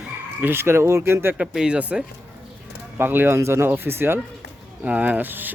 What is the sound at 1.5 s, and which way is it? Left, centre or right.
Speech, centre.